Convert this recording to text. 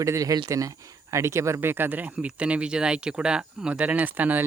ವಿಡಿಯೋದಲ್ಲಿ ಹೇಳ್ತೇನೆ. ಅಡಿಕೆ ಬರಬೇಕಾದ್ರೆ ಬಿತ್ತನೆ ಬೀಜದ ಆಯ್ಕೆ ಕೂಡ ಮೊದಲನೇ ಸ್ಥಾನದಲ್ಲಿ.